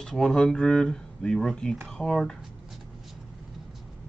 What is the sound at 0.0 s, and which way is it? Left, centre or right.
Speech, centre.